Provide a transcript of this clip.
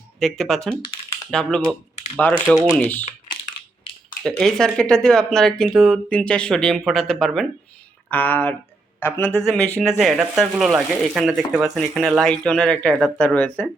দেখতে পাচ্ছেন W1219। তো এই সার্কিটটা দিয়েও আপনারা কিন্তু 300-400 ডিম ফোটাতে পারবেন। আর আপনাদের যে মেশিনে যে অ্যাডাপ্টারগুলো লাগে, এখানে দেখতে পাচ্ছেন এখানে লাইটনের একটা অ্যাডাপ্টার রয়েছে।